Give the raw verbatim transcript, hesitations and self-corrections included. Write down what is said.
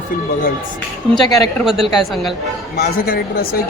Film बघावीच. तुमच्या कॅरेक्टरबद्दल काय सांगाल? माझं कॅरेक्टर असं आहे.